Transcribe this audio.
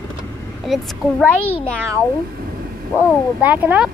And it's gray now. Whoa, we're backing up.